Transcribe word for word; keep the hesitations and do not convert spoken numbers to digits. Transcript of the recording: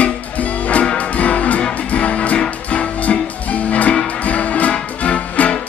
(no speech)